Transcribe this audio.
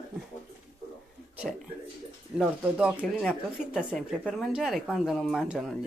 C'è Lord Dodò che lui ne approfitta sempre per mangiare quando non mangiano gli